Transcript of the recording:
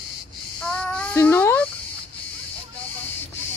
Сынок?